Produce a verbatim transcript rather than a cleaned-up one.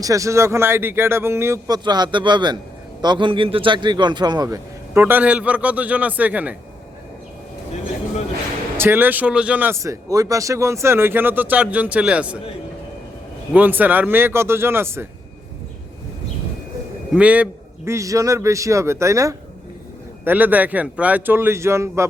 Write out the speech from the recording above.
শেষে যখন ID card এবং নিয়োগপত্র হাতে পাবেন, তখন কিন্তু চাকরি কনফার্ম হবে। টোটাল হেল্পার কতজন আছে এখানে? ছেলে ষোলো জন আছে। ওই পাশে গুনছেন? ওইখানে তো চারজন ছেলে আছে, গুনছেন? আর মেয়ে কতজন আছে? মেয়ে বিশ জনের বেশি হবে, তাই না? তাহলে দেখেন, প্রায় চল্লিশ জন বা।